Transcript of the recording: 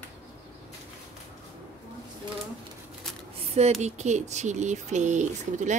So, sedikit chili flakes. Kebetulan.